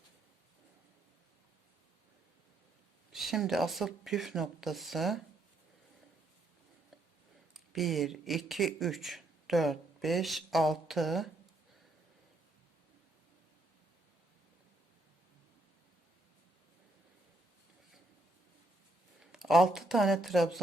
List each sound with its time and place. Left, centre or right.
3.1 s speech: centre
7.5 s speech: centre
19.2 s speech: centre